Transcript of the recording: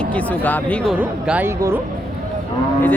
কিছু গাভী গরু, গাই গরু। এই যে।